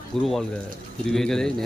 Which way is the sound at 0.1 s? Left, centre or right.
Centre.